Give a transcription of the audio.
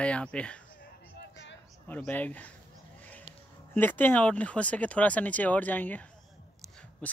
है यहाँ पे। और बैग देखते हैं, और हो सके थोड़ा सा नीचे और जाएंगे।